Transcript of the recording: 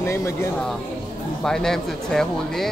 Name again? My name is Jaeho Lee.